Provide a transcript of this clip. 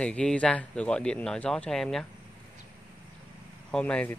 Thể ghi ra rồi gọi điện nói rõ cho em nhé. Hôm nay thì.